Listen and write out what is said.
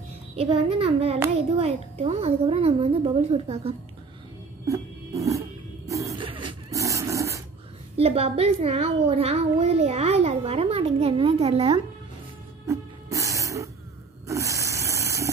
இப்போ வந்து நம்ம நல்லா இதுவாகிட்டோம். அதுக்கப்புறம் நம்ம வந்து பபுள்ஸ் விட்டு பார்க்கலாம். இல்லை பபுள்ஸ் நான் ஊதலையா இல்லை அது வர மாட்டேங்குது என்னன்னு தெரில.